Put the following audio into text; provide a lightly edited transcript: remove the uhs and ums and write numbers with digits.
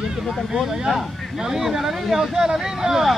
La línea, José, la línea.